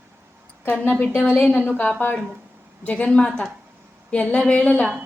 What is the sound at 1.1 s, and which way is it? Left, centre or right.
Speech, left.